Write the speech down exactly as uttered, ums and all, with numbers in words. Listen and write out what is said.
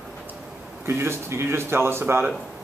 Could you just, could you just tell us about it?